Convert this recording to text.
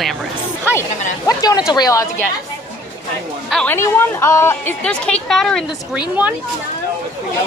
Glamorous. Hi. What donuts are we allowed to get? Oh, anyone? There's cake batter in this green one?